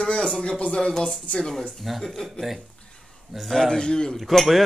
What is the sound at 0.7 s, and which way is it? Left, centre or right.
Speech, left.